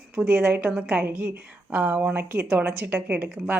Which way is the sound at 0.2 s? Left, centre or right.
Right.